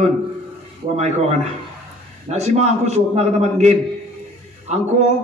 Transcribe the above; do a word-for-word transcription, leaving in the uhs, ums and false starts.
Wa maiko kana. Nasima angko sokna kata mangin. Angko.